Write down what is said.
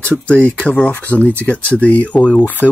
Took the cover off because I need to get to the oil filter.